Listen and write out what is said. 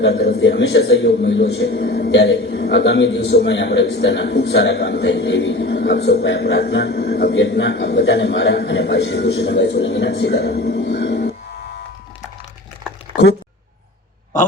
તરફથી હંમેશા સહયોગ મળ્યો છે, ત્યારે આગામી દિવસોમાં આપણા વિસ્તારના ખૂબ સારા કામ થાય એવી આપ સૌ પાસે પ્રાર્થના, અભ્યર્થના. આ બધાને મારા અને ભાઈ શ્રી પુરુષોત્તમભાઈ સોલંકીના સીતારામ. ખૂબ.